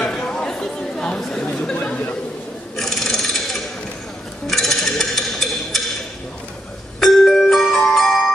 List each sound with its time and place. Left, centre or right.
0.0 s chatter: centre
2.8 s filing: centre
4.5 s a sound: centre
7.0 s marimba: centre